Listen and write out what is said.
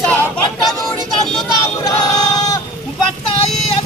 బట్టలూడి తన్నుతావురా. బత్తాయి.